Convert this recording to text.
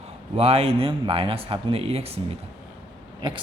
Y는 마이너스 4분의 1x입니다.